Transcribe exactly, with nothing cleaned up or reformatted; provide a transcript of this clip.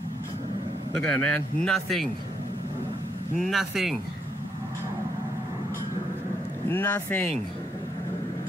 Look at that, man. Nothing. Nothing. Nothing.